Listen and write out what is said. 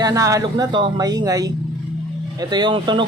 Kaya nahalog na to, maingay. Ito yung tunog.